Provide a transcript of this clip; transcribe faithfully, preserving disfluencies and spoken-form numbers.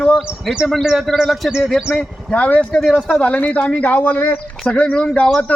व नेते मंडळी याच्याकडे लक्ष दे देत नाही. यावेळेस कधी रस्ता झाला नाही तर आम्ही गाववाले सगळे मिळून गावात.